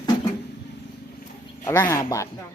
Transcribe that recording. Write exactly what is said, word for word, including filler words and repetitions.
เอาละห้าบาท